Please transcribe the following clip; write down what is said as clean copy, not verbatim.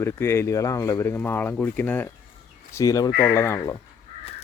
ഇവർക്ക് എലികളാണല്ലോ, ഇവർ മാളം കുഴിക്കുന്ന ശീലം ഇവർക്കുള്ളതാണല്ലോ.